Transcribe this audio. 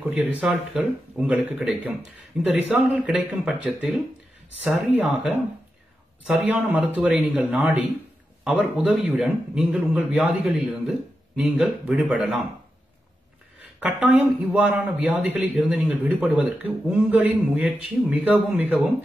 ரிசால்ட்கள் உங்களுக்கு கிடைக்கும். இந்த ரிசால்ட்கள் கிடைக்கும் பட்சத்தில் சரியான மருத்துவரை நீங்கள் நாடி அவர் உதவியுடன் நீங்கள் உங்கள் வியாதிகளிலிருந்து நீங்கள் விடுபடலாம். கட்டாயம் இவ்வாறான வியாதிகளில் இருந்து நீங்கள் விடுபடுவதற்கு உங்களின் முயற்சி மிகவும் மிகவும்